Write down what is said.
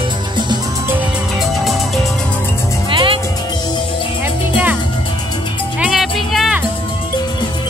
Happy nggak? Happy nggak?